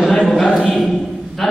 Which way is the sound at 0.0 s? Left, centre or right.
Centre.